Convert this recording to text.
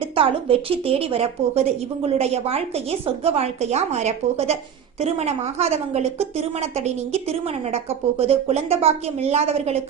எடுத்தாலும் வெற்றி தேடி வரப்போகுது. இவங்களுடைய வாழ்க்கையே சொர்க்க வாழ்க்கையா மாறப்போகுது. திருமணம் ஆகாதவங்களுக்கு திருமண தடை நீங்கி திருமணம் நடக்க போகுது. குழந்தை பாக்கியம் இல்லாதவர்களுக்கு